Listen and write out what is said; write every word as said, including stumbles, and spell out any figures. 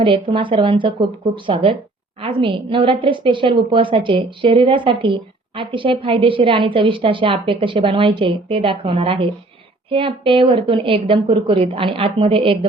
मध्ये तुम्हा सर्वांचं खूप खूप स्वागत. आज मी नवरात्री स्पेशल उपवासाचे शरीरासाठी अतिशय फायदेशीर आणि चविष्ट असे आप्पे कसे बनवायचे ते दाखवणार आहे. हे आप्पे वरतून एकदम कुरकुरीत आणि आतमध्ये एकदम.